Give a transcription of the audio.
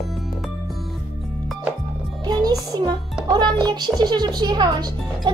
Pianissimo, o rany, jak się cieszę, że przyjechałaś.